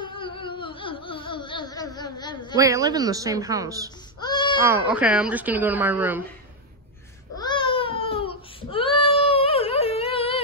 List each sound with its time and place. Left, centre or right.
0.0 s a sound: centre
2.5 s a woman's voice: centre
4.2 s baby cry: centre
4.6 s speech: centre
7.3 s baby cry: centre
8.7 s a sound: centre